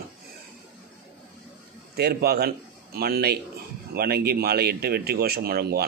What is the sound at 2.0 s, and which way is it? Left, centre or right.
A man's voice, right.